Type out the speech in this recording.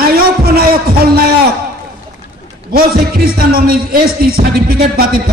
Nayok pho nayok, kholnayok. Bo se Christian rok ni ST certificate batil.